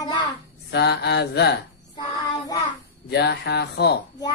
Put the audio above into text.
Sa'aza. Sa'aza. Jaha kho.